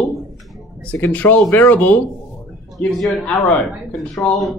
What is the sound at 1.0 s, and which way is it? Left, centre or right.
Speech, left.